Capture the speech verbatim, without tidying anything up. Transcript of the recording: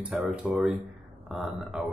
Territory, and I